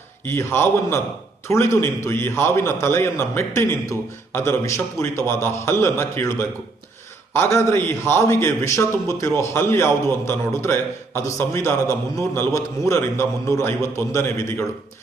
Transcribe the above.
ಈ ಹಾವನ್ನ ತುಳಿದು ನಿಂತು, ಈ ಹಾವಿನ ತಲೆಯನ್ನ ಮೆಟ್ಟಿ ನಿಂತು ಅದರ ವಿಷಪೂರಿತವಾದ ಹಲ್ಲನ್ನ ಕೀಳಬೇಕು. ಹಾಗಾದ್ರೆ ಈ ಹಾವಿಗೆ ವಿಷ ತುಂಬುತ್ತಿರೋ ಹಲ್ ಯಾವುದು ಅಂತ ನೋಡಿದ್ರೆ ಅದು ಸಂವಿಧಾನದ 343ರಿಂದ 351ನೇ ವಿಧಿಗಳು.